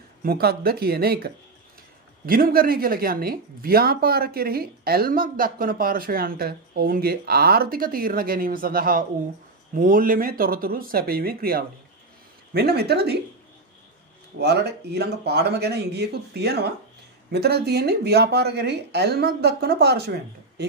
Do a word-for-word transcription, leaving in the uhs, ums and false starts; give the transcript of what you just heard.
මොකක්ද කියන එක. ගිණුම්කරණය කියලා කියන්නේ ව්‍යාපාර කෙරෙහි ඇල්මක් දක්වන පාර්ශ්වයන්ට ඔවුන්ගේ ආර්ථික තීරණ ගැනීම සඳහා වූ මූල්‍යමය තොරතුරු සැපයීමේ ක්‍රියාවලිය. මෙන්න මෙතනදී ඔයාලට ඊළඟ පාඩම ගැන ඉඟියකුත් තියෙනවා. මෙතන තියෙන්නේ ව්‍යාපාර කෙරෙහි ඇල්මක් දක්වන පාර්ශ්වයන්ට. ඒ